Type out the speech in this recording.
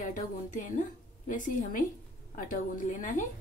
आटा गूंदते हैं ना, वैसे ही हमें आटा गूंद लेना है।